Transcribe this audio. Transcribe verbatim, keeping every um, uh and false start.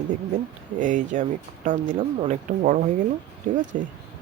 দেখবেন, এই যে আমি টান দিলাম, অনেকটা বড় হয়ে গেল, ঠিক আছে।